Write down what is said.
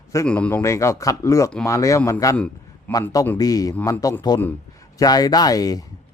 ซึ่งหนุ่มทองแดงก็คัดเลือกมาแล้วเหมือนกัน มันต้องดี มันต้องทนใช้ได้